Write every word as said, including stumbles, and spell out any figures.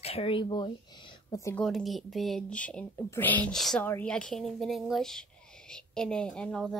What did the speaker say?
Curry Boy with the Golden Gate Bridge and bridge. Sorry, I can't even English in it and all that.